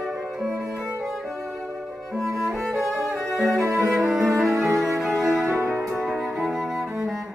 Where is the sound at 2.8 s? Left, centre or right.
Right.